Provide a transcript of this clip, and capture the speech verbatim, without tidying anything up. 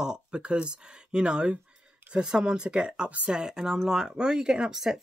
Because, you know, for someone to get upset, and I'm like, where are you getting upset?